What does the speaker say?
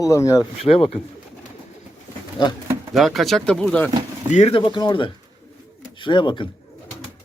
Allah'ım yarabbim, şuraya bakın. Ah, daha kaçak da burada. Diğeri de bakın orada. Şuraya bakın.